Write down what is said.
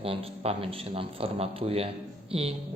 Pamięć się nam formatuje i